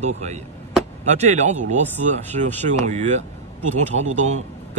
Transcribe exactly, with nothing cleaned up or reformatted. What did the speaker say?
都可以。那这两组螺丝是适用于不同长度灯。